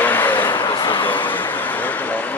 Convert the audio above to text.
Destul de greu. Până la urmă.